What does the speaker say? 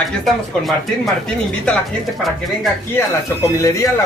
Aquí estamos con Martín. Martín invita a la gente para que venga aquí a la Chocomilería La